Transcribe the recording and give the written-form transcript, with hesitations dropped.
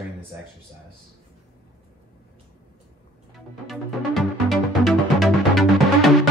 During this exercise.